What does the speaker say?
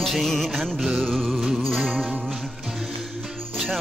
And blue.